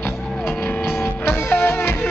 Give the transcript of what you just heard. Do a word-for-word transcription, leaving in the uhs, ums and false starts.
Hey.